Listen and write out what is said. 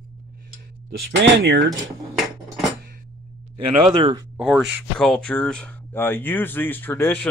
The Spaniards and other horse cultures use these